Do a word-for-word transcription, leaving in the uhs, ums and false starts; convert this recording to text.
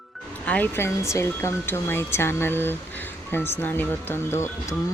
Hi friends, welcome to my channel. Friends, ನಾನಿವತ್ತೊಂದು ತುಂಬ.